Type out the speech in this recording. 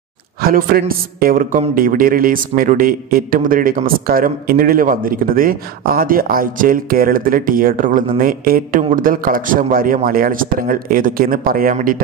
Hello friends, ഏവർക്കും DVD release മേരുടെ ഏറ്റവും മുതലയുടെ നമസ്കാരം. ഇന്നിടയിൽ വന്നിരിക്കുന്നത് ആദ്യ ആഴ്ചയിൽ കേരളത്തിലെ തിയേറ്ററുകളിൽ നിന്ന് ഏറ്റവും കൂടുതൽ കളക്ഷൻ വാരിയ മലയാള ചിത്രങ്ങൾ ഏതൊക്കെയെന്ന് പറയാൻ വേണ്ടിയിട്ടാണ്.